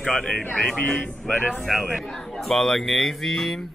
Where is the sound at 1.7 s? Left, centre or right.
Centre.